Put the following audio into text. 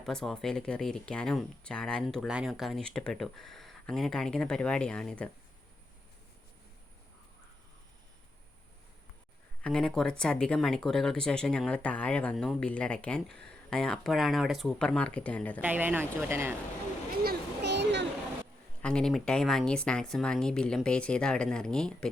അപ്പോൾ സോഫയിൽ കയറി ഇരിക്കാനും ചാടാനും തുള്ളാനും ഒക്കെ അവന് ഇഷ്ടപ്പെട്ടു. അങ്ങനെ കാണിക്കുന്ന പരിപാടിയാണിത്. അങ്ങനെ കുറച്ചധികം മണിക്കൂറുകൾക്ക് ശേഷം ഞങ്ങൾ താഴെ വന്നു ബില്ലടയ്ക്കാൻ. അപ്പോഴാണ് അവിടെ സൂപ്പർ മാർക്കറ്റ് കണ്ടത്. മിഠായി വേണോ ചൂട്ടന്? അങ്ങനെ മിഠായി വാങ്ങി, സ്നാക്സും വാങ്ങി, ബില്ലും പേ ചെയ്ത് അവിടെ നിന്ന് ഇറങ്ങി.